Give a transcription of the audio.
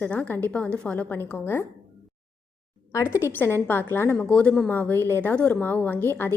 தான் கண்டிப்பாக வந்து ஃபாலோ பண்ணிக்கோங்க. அடுத்த டிப்ஸ் என்னென்னு பார்க்கலாம். நம்ம கோதுமை மாவு இல்லை ஏதாவது ஒரு மாவு வாங்கி.